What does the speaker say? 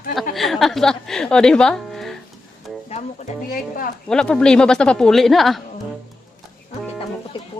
O, di ba? Damo ko na. Bigay pa. Wala problema basta papuli na ah. Ah, kita mo kuti.